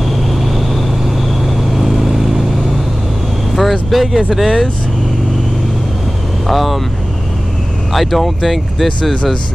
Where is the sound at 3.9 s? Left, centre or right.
Centre.